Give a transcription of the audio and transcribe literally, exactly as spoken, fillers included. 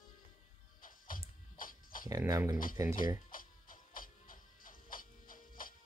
Yeah, now I'm gonna be pinned here.